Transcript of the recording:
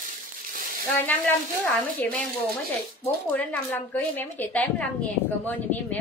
Rồi 55 kg lại mấy chị mang vừa mấy chị, 40 đến 55 kg em mấy chị 85 ngàn, comment giùm em mẹ.